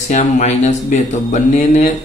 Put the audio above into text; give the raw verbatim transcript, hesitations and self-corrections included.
યામ માઇનસ બે. તો બંનેને.